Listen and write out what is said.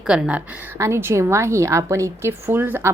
करणार. आणि जेव्हाही आपण इतके फुल.